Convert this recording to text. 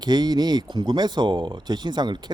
개인이 궁금해서 제 신상을.